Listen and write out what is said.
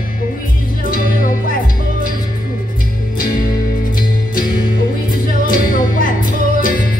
A weasel in a white boy's coat. A weasel in a white boy's